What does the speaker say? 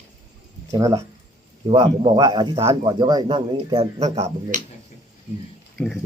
ใช่ไหมล่ะ ที่ว่าผมบอกว่าอธิษฐานก่อนเดี๋ยวก็นั่งนี่แกนั่งกราบผมเลย